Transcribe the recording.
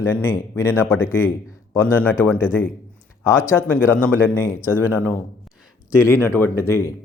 వినినప్పటికీ పొందనటువంటిది, ఆధ్యాత్మిక గ్రంథములన్నీ చదివినను తెలియనటువంటిది.